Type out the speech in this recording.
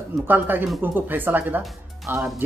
ᱱᱚᱝᱠᱟ ᱞᱮᱠᱟ ᱜᱮ ᱱᱩᱠᱩ ᱦᱚᱸᱠᱚ ᱯᱷᱮᱥᱞᱟ ᱠᱮᱫᱟ᱾ ᱟᱨ